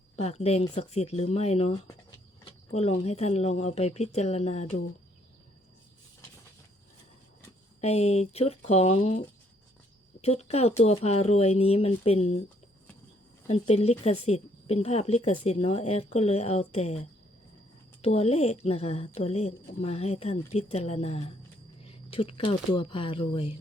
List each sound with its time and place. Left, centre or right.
0.2 s speech: centre
7.8 s speech: centre
13.5 s speech: centre